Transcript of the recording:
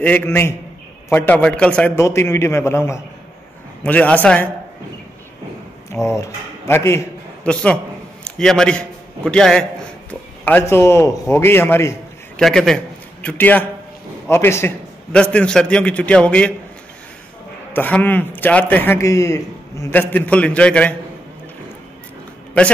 एक नहीं फटाफट कल शायद 2-3 वीडियो मैं बनाऊंगा, मुझे आशा है। और बाकी दोस्तों ये हमारी कुटिया है, तो आज तो हो गई हमारी क्या कहते हैं छुट्टियाँ ऑफिस से, 10 दिन सर्दियों की छुट्टियाँ हो गई है। तो हम चाहते हैं कि 10 दिन फुल एंजॉय करें। वैसे।